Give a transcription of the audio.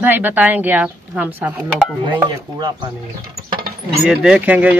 भाई बताएंगे आप हम सब लोगों को। नहीं, ये कूड़ा पानी है। ये देखेंगे।